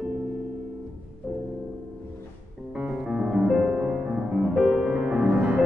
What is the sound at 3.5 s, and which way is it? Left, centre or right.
Music, centre.